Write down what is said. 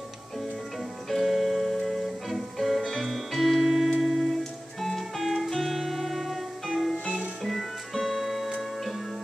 (no speech)